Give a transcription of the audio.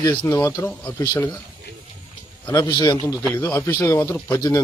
చేసింది మాత్రం అఫీషియల్గా, అన్అఫీషియల్ ఎంత ఉందో తెలియదు. అఫీషియల్గా మాత్రం 18.